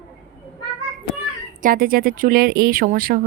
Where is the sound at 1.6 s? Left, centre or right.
Right.